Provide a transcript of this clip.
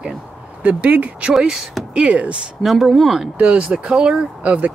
The big choice is, number one, does the color of the